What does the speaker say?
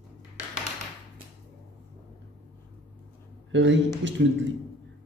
غي واش تمد لي؟